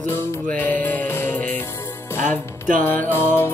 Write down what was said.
Away. I've done all.